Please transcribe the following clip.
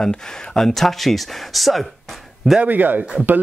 and Takyi's. So there we go.